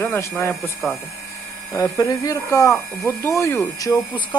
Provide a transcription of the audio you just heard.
Починає пускати. Перевірка водою, чи опускає.